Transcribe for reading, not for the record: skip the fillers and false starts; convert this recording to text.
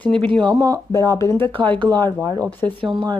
Biliyor ama beraberinde kaygılar var, obsesyonlar.